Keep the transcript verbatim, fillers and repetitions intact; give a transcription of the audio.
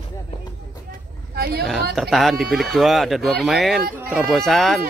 Ya, tertahan di bilik dua, ada dua pemain, terobosan.